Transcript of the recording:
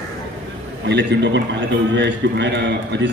पहिला चेंडू आपण पाहिला तर उजव्या यष्टी बाहेर अजित.